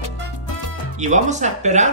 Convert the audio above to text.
Y vamos a esperar.